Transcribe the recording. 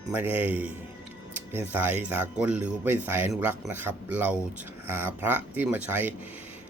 ไม่ได้ เป็นสายสากลหรือเป็นสายอนุรักษ์นะครับ เราหาพระที่มาใช้